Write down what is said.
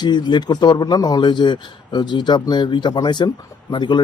Late করতে পারবেন না, নাহলে যে যেটা আপনি ইটা বানাইছেন নারিকেলের।